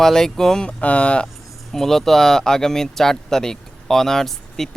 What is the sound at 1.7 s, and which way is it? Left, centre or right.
Speech, centre.